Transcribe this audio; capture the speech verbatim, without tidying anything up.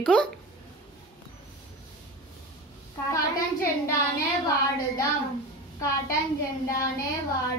Cotton జెండానే వాడుదాం, cotton జెండానే వాడు.